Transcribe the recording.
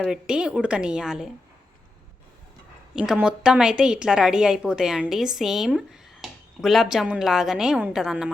పెట్టి ఉడకనియ్యాలి. ఇంకా మొత్తం అయితే ఇట్లా రెడీ అయిపోతాయండి. సేమ్ గులాబ్ జామున్ లాగానే ఉంటుంది అన్నమాట.